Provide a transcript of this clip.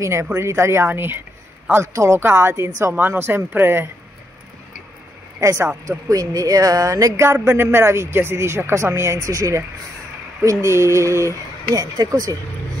Fine pure gli italiani altolocati, insomma, hanno sempre. Esatto, quindi né garbe né meraviglia si dice a casa mia in Sicilia. Quindi niente, è così.